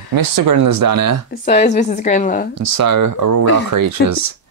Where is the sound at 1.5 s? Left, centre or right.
Centre.